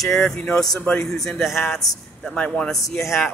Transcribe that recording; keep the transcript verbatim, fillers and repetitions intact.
Share if you know somebody who's into hats that might want to see a hat.